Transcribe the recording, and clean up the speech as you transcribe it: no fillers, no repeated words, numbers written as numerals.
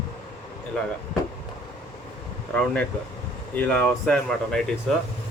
ఇలాగా round neck ఇలా వస్తాయన్నమాట నైటీస్.